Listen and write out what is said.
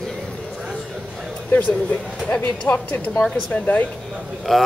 Have you talked to DeMarcus Van Dyke?